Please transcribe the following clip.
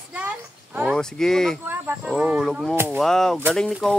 Oh, sige. Oh, hulog mo. Wow, galing ni Ko.